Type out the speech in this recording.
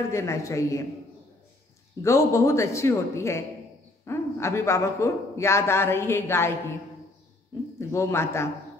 देना चाहिए। गौ बहुत अच्छी होती है। अभी बाबा को याद आ रही है गाय की, गौ माता।